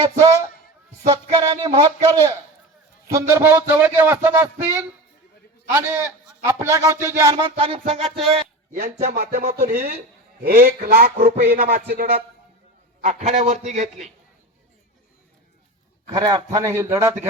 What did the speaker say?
सत्कार आणि महत्कार्य सुंदरभाऊ जवळगे वसत असतील आणि आपल्या गावचे जे हनुमान तालीम संघाचे यांच्या माध्यमातून ही 1 लाख रुपये इनामाची लढत आखाड्यावरती घेतली. खऱ्या अर्थाने ही लढत.